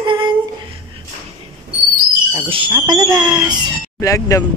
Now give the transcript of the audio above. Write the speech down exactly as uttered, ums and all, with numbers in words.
Tago siya palabas. Vlog ng